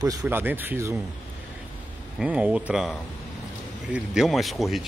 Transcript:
Depois fui lá dentro, fiz uma outra. Ele deu uma escorridinha.